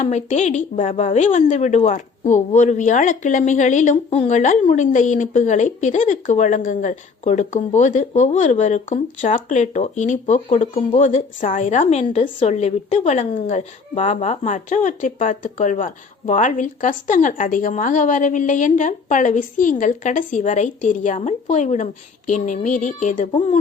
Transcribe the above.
நம்மை தேடி பாபாவே வந்து விடுவார். ஒவ்வொரு வியாழக்கிழமைகளிலும் உங்களால் முடிந்த இனிப்புகளை பிறருக்கு வழங்குங்கள். கொடுக்கும்போது ஒவ்வொருவருக்கும் சாக்லேட்டோ இனிப்போ கொடுக்கும்போது சாய்ராம் என்று சொல்லிவிட்டு வழங்குங்கள். பாபா மற்றவற்றை பார்த்துக் கொள்வார். வாழ்வில் கஷ்டங்கள் அதிகமாக வரவில்லை என்றால் பல விஷயங்கள் கடைசி வரை தெரியாமல் போய்விடும். என்னை மீறி எதுவும்.